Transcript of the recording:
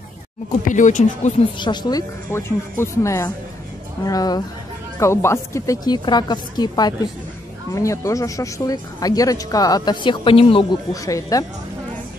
Мы купили очень вкусный шашлык, очень вкусные колбаски такие краковские папе. Мне тоже шашлык. А Герочка ото всех понемногу кушает, да?